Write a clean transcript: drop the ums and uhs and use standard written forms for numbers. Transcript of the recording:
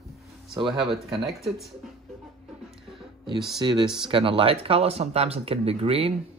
So we have it connected. You see this kind of light color, sometimes it can be green.